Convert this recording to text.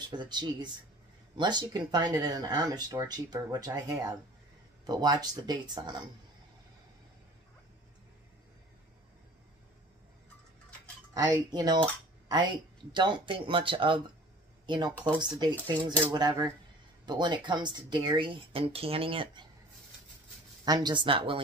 For the cheese. Unless you can find it at an Amish store cheaper, which I have. But watch the dates on them. I don't think much of, close to date things or whatever. But when it comes to dairy and canning it, I'm just not willing.